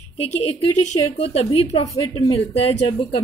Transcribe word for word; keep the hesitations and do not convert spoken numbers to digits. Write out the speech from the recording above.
क्योंकि equity share को तभी प्रॉफिट मिलता है जब।